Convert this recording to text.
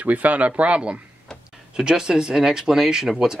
We found our problem. So just as an explanation of what's